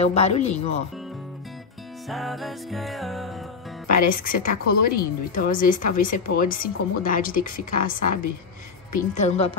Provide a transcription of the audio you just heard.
É o barulhinho, ó. Parece que você tá colorindo. Então, às vezes, talvez você pode se incomodar de ter que ficar, sabe, pintando a